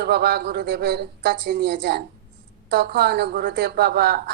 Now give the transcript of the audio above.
বাবা গুরুদেবের কাছে নিয়ে যান। তখন গুরুদেব বাবা।